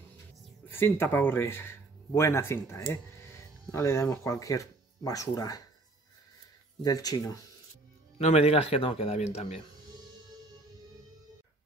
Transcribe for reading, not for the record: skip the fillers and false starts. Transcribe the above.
Cinta para aburrir. Buena cinta, ¿eh? No le demos cualquier basura del chino. No me digas que no queda bien también.